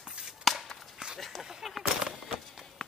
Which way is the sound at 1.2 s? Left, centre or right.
Centre.